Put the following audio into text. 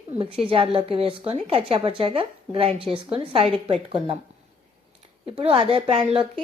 Mixie జార్లోకి వేసుకొని కచ్చాపచ్చాగా grind చేసుకొని సైడ్కి పెట్టుకుందాం. ఇప్పుడు అదే ప్యాన్లోకి